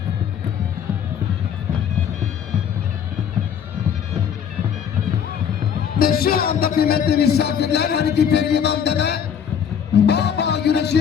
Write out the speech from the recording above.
Ve şu anda kıymetli misafirler, her iki pehlivan deve baba güreşi.